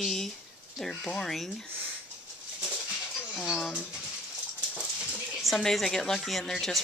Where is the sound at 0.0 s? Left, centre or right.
Centre.